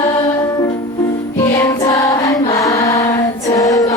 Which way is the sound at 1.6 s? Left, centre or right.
Centre.